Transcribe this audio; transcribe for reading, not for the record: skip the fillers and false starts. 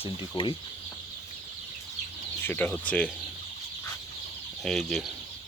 করি, সেটা হচ্ছে এই যে।